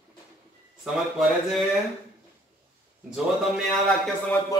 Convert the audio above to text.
સમજ પડે છે? જો તમને આ વાક્ય સમજ.